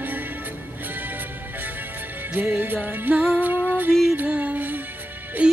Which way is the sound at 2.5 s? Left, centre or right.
Right.